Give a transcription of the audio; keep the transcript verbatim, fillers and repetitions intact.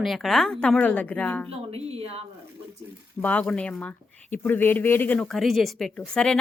ఉన్నాయి అక్కడ తమ్ముళ్ళ దగ్గర. ఇంట్లో ఉన్నాయి, ఆ ఒలిచింది. బాగున్నాయమ్మా. ఇప్పుడు వేడి వేడిగా నువ్వు కర్రీ చేసి పెట్టు, సరేనా?